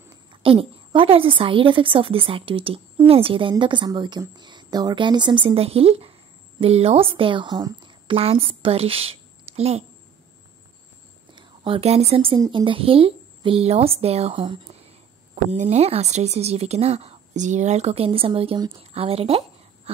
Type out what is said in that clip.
ഇനി what are the side effects of this activity? ഇങ്ങനെ ചെയ്താൽ എന്തൊക്കെ സംഭവിക്കും? The organisms in the hill will lose their home, plants perish, അല്ലേ? Organisms in the hill will lose their home. കുന്നിനെ ആശ്രയിച്ച് ജീവിക്കുന്ന ജീവികൾക്കൊക്കെ എന്ത് സംഭവിക്കും? അവരുടെ